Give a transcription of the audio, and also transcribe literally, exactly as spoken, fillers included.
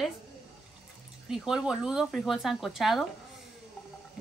Frijol boludo, frijol sancochado.